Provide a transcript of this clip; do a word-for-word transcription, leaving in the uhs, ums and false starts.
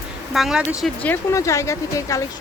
বাংলাদেশের যে কোনো জায়গা থেকে কালেকশন।